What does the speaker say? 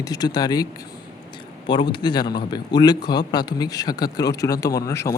নির্দিষ্ট তারিখ পরবর্তীতে জানানো হবে। উল্লেখ্য, প্রাথমিক সাক্ষাৎকার ও চূড়ান্ত মনোনয়ন।